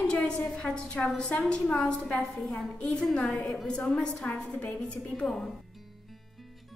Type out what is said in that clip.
And Joseph had to travel 70 miles to Bethlehem, even though it was almost time for the baby to be born.